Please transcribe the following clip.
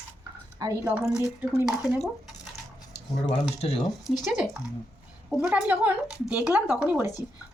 আর এই লবণ দিয়ে একটুখানি মেখে নেবো। কুমড়োটা ভালো মিষ্টি আছে গো। মিষ্টি আছে। কুমড়োটা আমি যখন দেখলাম তখনই বলেছি।